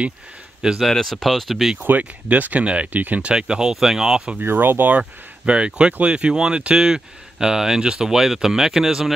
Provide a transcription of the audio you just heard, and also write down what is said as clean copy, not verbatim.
Is that it's supposed to be quick disconnect. You can take the whole thing off of your roll bar very quickly if you wanted to, and just the way that the mechanism and